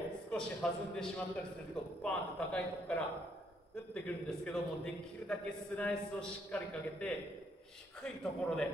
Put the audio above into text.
少し弾んでしまったりするとバーンと高いところから打ってくるんですけども、できるだけスライスをしっかりかけて低いところで。